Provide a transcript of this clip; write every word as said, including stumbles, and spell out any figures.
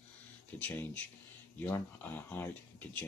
Can change your uh, heart, can change.